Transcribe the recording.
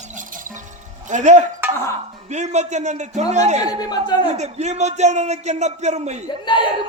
அது பீமச்சன் என்று சொன்னேனே, இந்த பீமச்சனுக்கு என்ன பெருமை? என்ன?